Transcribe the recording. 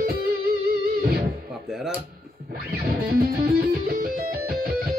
Pop that up.